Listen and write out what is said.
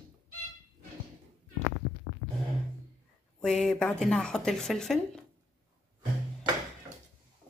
وبعدين هحط الفلفل.